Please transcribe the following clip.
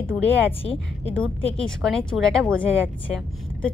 দূরে আছি, দূর থেকে ইস্কনের চূড়াটা বোঝা যাচ্ছে। তো।